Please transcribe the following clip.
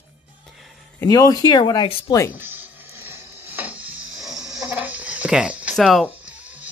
And you'll hear what I explained. Okay, so.